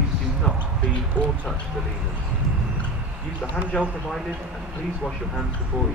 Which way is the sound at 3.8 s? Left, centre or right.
Centre.